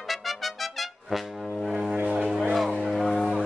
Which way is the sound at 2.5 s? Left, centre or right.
Centre.